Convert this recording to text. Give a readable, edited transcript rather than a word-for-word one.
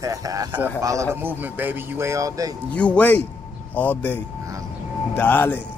Follow the movement, baby. UA all day. UA all day. Dale.